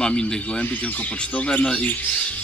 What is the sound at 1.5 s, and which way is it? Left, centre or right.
Speech, left.